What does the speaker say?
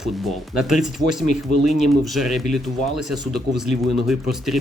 Футбол. На 38-й хвилині ми вже реабілітувалися. Судаков з лівої ноги прострілює.